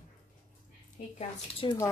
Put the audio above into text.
Heat counts too high.